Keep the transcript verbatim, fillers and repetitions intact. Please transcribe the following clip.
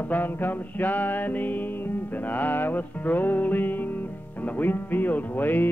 Sun comes shining, then I was strolling in the wheat fields way.